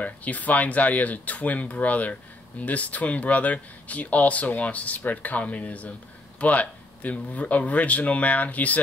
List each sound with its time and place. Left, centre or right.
0.0 s speech: left